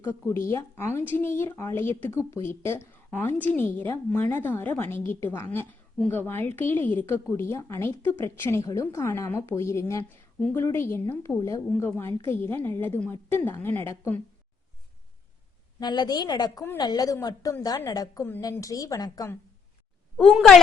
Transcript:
இருக்கக்கூடிய ஆஞ்சநேயர் ஆலயத்துக்கு போயிட்டு ஆஞ்சநேயரை மனதார வணங்கிட்டு வாங்க. உங்க வாழ்க்கையில இருக்கக்கூடிய அனைத்து பிரச்சனைகளும் காணாம போயிருங்க. உங்களோட எண்ணம் போல உங்க வாழ்க்கையில நல்லது மட்டும்தாங்க நடக்கும். நல்லதே நடக்கும், நல்லது மட்டும்தான் நடக்கும். நன்றி, வணக்கம். உங்கள்.